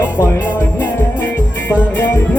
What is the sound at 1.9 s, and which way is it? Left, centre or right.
Music, left.